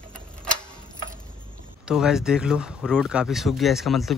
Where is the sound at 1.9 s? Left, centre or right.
Centre.